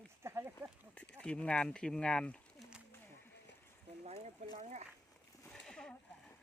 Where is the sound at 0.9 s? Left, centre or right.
Centre.